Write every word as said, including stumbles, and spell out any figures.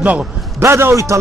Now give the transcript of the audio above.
دماغهم. بدأوا يطلعوا.